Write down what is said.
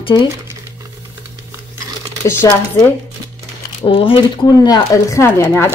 الجاهزة، وهي بتكون الخام يعني على.